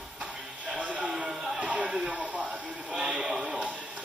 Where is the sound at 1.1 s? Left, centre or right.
Centre.